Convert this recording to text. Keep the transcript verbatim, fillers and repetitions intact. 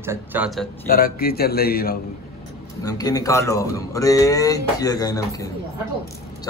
चच्चा चच्ची तरक्की चल रही है बाबू। नमकीन निकाल लो बाबू तुम। अरे ये गए नमकीन।